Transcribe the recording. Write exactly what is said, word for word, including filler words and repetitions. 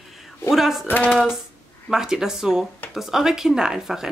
Oder äh, macht ihr das so, dass eure Kinder einfach